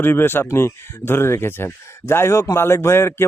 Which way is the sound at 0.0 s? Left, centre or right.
Left.